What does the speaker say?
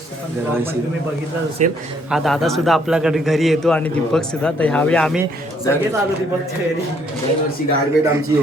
पण तुम्ही बघितलंच असेल, हा दादा सुद्धा आपल्याकडे घरी येतो आणि दीपक सुद्धा. तर ह्यावेळी आम्ही सगळेच आलो दीपकच्या घरी. दरवर्षी गाडबेट आमची.